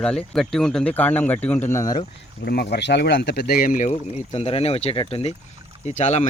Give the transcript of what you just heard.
చూడాలి. గట్టిగా ఉంటుంది, కాండం గట్టిగా ఉంటుంది అన్నారు. ఇప్పుడు మాకు వర్షాలు కూడా అంత పెద్దగా ఏం లేవు, ఇది తొందరగానే వచ్చేటట్టుంది. ఇది చాలా.